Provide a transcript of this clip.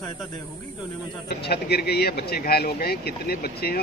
सहायता देय होगी जो नियमानुसार। छत गिर गई है, बच्चे घायल हो गए हैं, कितने बच्चे हैं?